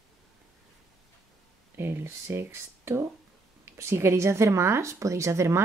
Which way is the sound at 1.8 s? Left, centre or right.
Right.